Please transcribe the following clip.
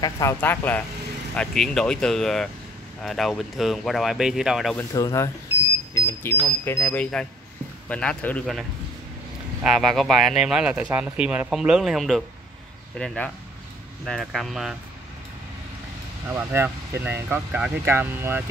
Các thao tác là chuyển đổi từ đầu bình thường qua đầu IP thì đầu bình thường thôi. Thì mình chuyển qua một kênh IP đây, mình áp thử được rồi nè. Và có vài anh em nói là tại sao nó khi mà nó phóng lớn lên không được, cho nên đó, đây là cam, các bạn thấy không, trên này có cả cái cam.